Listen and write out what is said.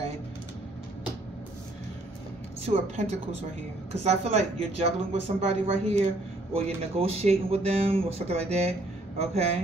Two of Pentacles right here. Because I feel like you're juggling with somebody right here, or you're negotiating with them or something like that. Okay.